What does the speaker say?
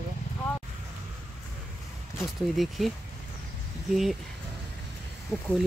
दोस्तों ये देखिए, ये उकोली।